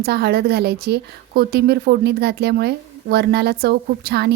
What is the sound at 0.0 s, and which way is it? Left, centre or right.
A woman's voice, right.